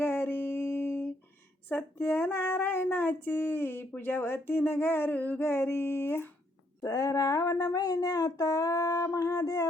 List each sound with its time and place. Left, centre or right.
0.0 s music: left
1.7 s speech: left
6.8 s a sound: left